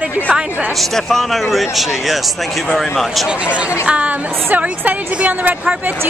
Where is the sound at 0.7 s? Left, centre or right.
Centre.